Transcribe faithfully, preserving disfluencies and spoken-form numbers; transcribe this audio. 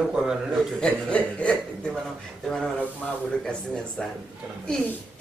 Tɛ mana tɛ mana mana kuma bolo ka sinɛ sa.